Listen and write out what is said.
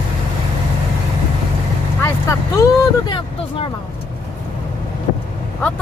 Mas tá tudo dentro dos normal. Olha o